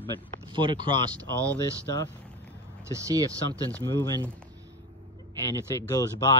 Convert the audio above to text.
But foot across all this stuff to see if something's moving, and if it goes by.